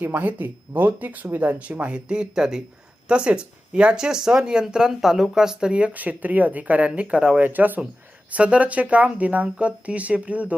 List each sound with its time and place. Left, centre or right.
0.0 s speech: right
7.3 s speech: right
8.3 s speech: right